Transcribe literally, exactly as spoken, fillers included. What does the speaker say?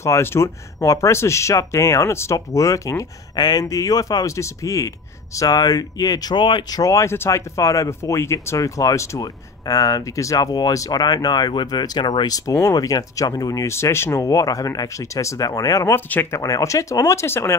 Close to it. My oppressor's shut down, it stopped working, and the U F O has disappeared. So yeah, try, try to take the photo before you get too close to it, um, because otherwise I don't know whether it's gonna respawn, whether you're gonna have to jump into a new session or what. I haven't actually tested that one out. I might have to check that one out. I'll check. I might test that one out.